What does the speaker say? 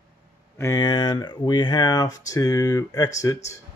And we have to exit.